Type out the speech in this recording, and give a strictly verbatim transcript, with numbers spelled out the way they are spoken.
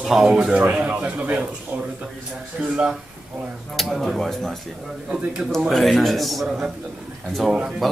Powder. Kyllä vierotusoireita. Kyllä, olen. It was nicely. Very nice. And so, well.